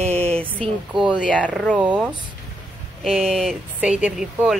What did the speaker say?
5 de arroz, 6 de frijol.